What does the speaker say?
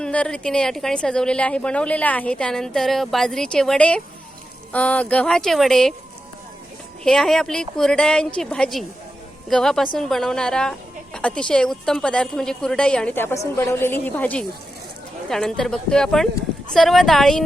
सुंदर रीतीने या ठिकाणी सजवलेलं आहे, बनवलेलं आहे. त्यानंतर बाजरीचे वडे, गव्हाचे वडे, हे आहे आपली कुरडयांची भाजी. गव्हापासून बनवणारा अतिशय उत्तम पदार्थ म्हणजे कुरडई आणि त्यापासून बनवलेली ही भाजी. त्यानंतर बघतोय आपण सर्व डाळी.